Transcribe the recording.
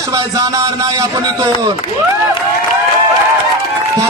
शिवाय जाणार नाही आपण इथून.